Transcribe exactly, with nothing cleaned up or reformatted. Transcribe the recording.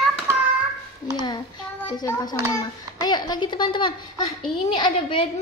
Iya, itu saya pasang mama. Ayo lagi teman-teman. Ah, ini ada Batman.